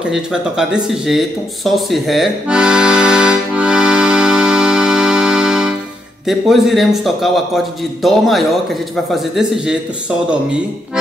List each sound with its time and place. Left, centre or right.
0.0 s a man's voice: centre
0.8 s accordion: centre
6.2 s a man's voice: centre